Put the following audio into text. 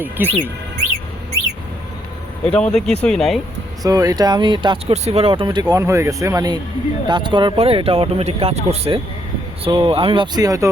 কিছুই, এটার মধ্যে কিছুই নাই। সো এটা আমি টাচ করছি পরে অটোমেটিক অন হয়ে গেছে, মানে টাচ করার পরে এটা অটোমেটিক কাজ করছে। সো আমি ভাবছি হয়তো।